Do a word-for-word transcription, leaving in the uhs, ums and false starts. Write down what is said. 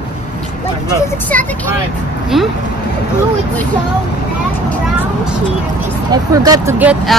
Like, because it's not the cake. Hmm? Oh, it's so red around here. I forgot to get.